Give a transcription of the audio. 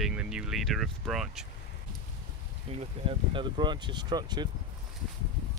Being the new leader of the branch. You look at how the branch is structured.